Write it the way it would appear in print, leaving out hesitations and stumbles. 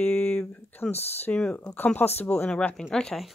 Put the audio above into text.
Compostable in a wrapping. Okay.